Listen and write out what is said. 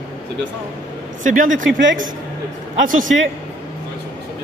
C'est bien ça, hein? C'est bien des triplex associés.